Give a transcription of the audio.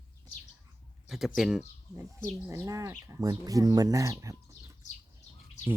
ก็จะเป็น เหมือนพินเหมือนนาคค่ะ เหมือนพินเหมือนนาคครับ